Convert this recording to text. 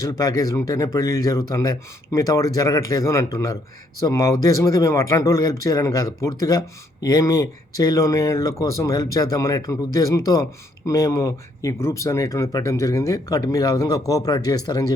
ప్యాకేజీలు ఉంటేనే పెళ్ళిళ్ళు జరుగుతున్నాయి, మిగతా వాడికి జరగట్లేదు అని అంటున్నారు. సో మా ఉద్దేశం అయితే మేము అట్లాంటి వాళ్ళకి హెల్ప్ చేయాలని కాదు, పూర్తిగా ఏమీ చేయలేని వాళ్ళ కోసం హెల్ప్ చేద్దామనేటువంటి ఉద్దేశంతో మేము ఈ గ్రూప్స్ అనేటువంటి పెట్టడం జరిగింది. కాబట్టి మీరు ఆ విధంగా కోఆపరేట్ చేస్తారని.